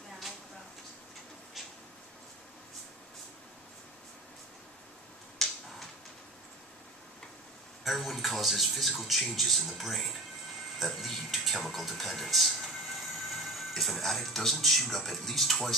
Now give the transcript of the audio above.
Now about. Heroin causes physical changes in the brain that lead to chemical dependence. If an addict doesn't shoot up at least twice